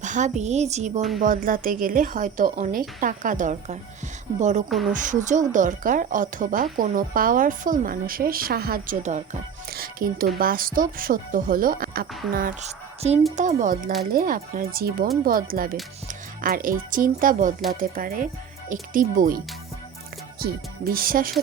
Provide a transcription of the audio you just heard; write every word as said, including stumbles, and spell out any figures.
ভাবি জীবন বদলাতে গেলে হয়তো অনেক টাকা দরকার, বড় কোনো সুযোগ দরকার অথবা কোনো পাওয়ারফুল মানুষের সাহায্য দরকার। কিন্তু বাস্তব সত্য হলো, আপনার চিন্তা বদলালে আপনার জীবন বদলাবে। আর এই চিন্তা বদলাতে পারে একটি বই। কি বিশ্বাস?